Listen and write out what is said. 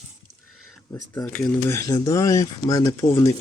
Ось так він виглядає. У мене повний.